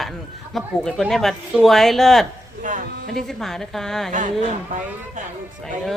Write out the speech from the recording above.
มาปลูกให้เพิ่นในวัดสวยเลิศ ค่ะ วันที่15นะคะอย่าลืม ไปอยู่ค่ะลูก ไปเด้อ